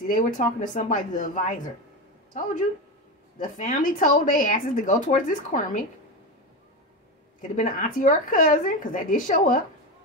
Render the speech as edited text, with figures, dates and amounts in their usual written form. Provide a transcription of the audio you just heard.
See, they were talking to somebody, the advisor. Told you. The family told their asses to go towards this Cormick. Could have been an auntie or a cousin, because that did show up.